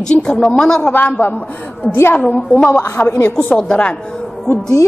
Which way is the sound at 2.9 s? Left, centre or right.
Left.